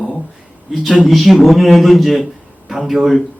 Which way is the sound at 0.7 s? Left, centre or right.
Centre.